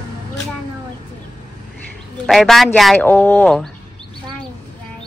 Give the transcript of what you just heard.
ไปบ้านยายโอ บ้านยาย